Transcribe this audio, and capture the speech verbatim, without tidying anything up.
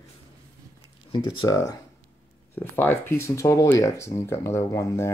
I think it's a, is it a five piece in total? Yeah, because then you've got another one there.